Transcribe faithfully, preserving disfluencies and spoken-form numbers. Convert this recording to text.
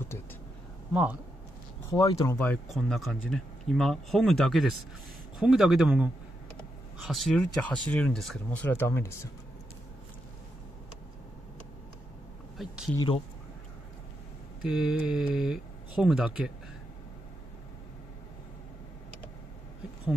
とやって。まあ、ホワイトの場合こんな感じね。今、ホグだけです。ホグだけでも走れるっちゃ走れるんですけども、それはダメですよ。はい、黄色。で、ホグだけ。はい、ホグ。